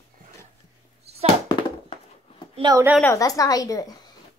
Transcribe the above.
So, no, that's not how you do it.